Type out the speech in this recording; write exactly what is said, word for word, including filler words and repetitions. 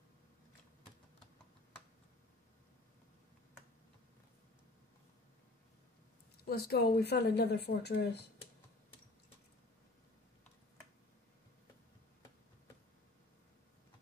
Let's go, we found another fortress.